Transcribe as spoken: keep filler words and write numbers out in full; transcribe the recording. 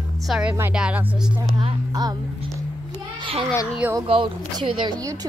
Sorry, my dad also said that. Um, and then you'll go to their YouTube.